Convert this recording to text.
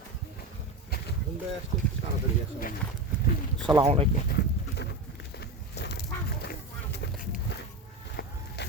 সালাম আলাইকুম।